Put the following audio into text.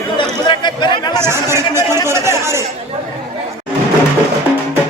ಶಾಂತ ರೀತಿಯಿಂದ ಕೂತ್ಕೊಳ್ಳಿ ದಯಮಾಡಿ.